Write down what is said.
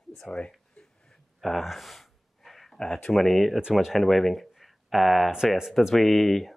Sorry, too much hand waving. So yes, that's we.